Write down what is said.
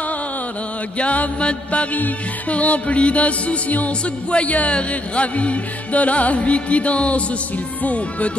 Un gamin de Paris, rempli d'insouciance, gouailleur et ravi de la vie qui danse, s'il faut peut.